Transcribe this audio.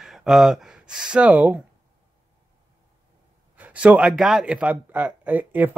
So I got, if